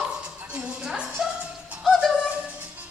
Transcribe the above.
Un braccio o due.